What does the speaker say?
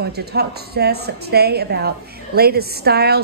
Going to talk to us today about latest styles.